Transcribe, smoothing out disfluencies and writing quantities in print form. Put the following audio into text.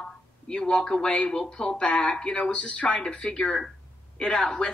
You walk away, we'll pull back. You know, it was just trying to figure it out with